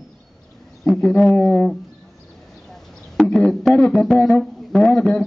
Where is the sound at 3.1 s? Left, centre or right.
Centre.